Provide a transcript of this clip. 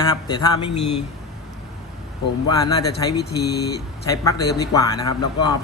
นะครับ แต่ถ้าไม่มี ผมว่าน่าจะใช้วิธีใช้ปลั๊กเดิมดีกว่านะครับ แล้วก็